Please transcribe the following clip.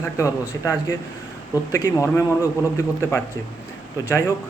থাকতে পারবো, সেটা আজকে প্রত্যেকেই মর্মে মর্মে উপলব্ধি করতে পারছে। তো যাই হোক।